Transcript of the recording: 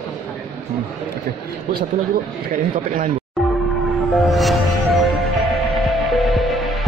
Oke. Bu, satu lagi Bu, terkait ini topik yang lain Bu.